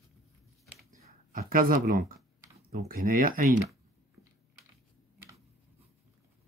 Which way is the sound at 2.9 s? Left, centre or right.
Right.